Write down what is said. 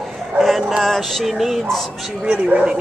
And she really, really